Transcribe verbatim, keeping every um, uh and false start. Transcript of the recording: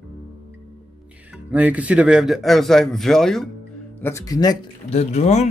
Now you can see that we have the R S I value. Let's connect the drone.